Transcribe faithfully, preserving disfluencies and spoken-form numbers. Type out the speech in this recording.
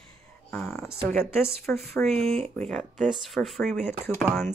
Uh, so we got this for free. We got this for free. We had coupons.